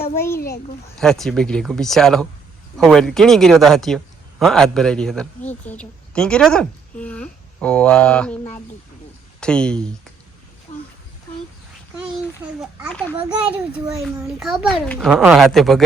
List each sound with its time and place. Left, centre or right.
0.0 s a child's voice: centre
0.3 s a child's voice: left
0.9 s a woman's voice: centre
9.4 s speech: centre
13.7 s speech: centre